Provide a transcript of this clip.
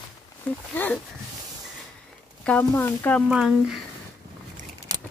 Kamang, kamang.